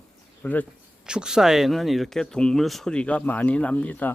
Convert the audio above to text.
그래서 축사에는 이렇게 동물 소리가 많이 납니다.